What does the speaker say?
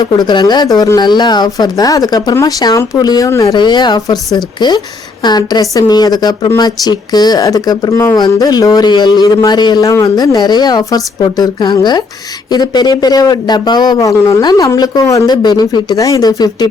கொடுக்குறாங்க. அது ஒரு நல்ல ஆஃபர் தான். அதுக்கப்புறமா ஷாம்பூலேயும் நிறைய ஆஃபர்ஸ் இருக்குது. ட்ரெஸ்ஸமி, அதுக்கப்புறமா சிக்கு, அதுக்கப்புறமா வந்து லோரியல், இது மாதிரி எல்லாம் வந்து நிறைய ஆஃபர்ஸ் போட்டிருக்காங்க. இது பெரிய பெரிய டப்பாவாக வாங்கினோன்னா நம்மளுக்கும் வந்து பெனிஃபிட் தான். இது 50%